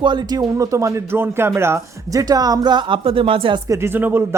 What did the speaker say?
Quality উন্নত মানের drone camera, যেটা আমরা আপনাদের মাঝে আজকে রিজনেবল।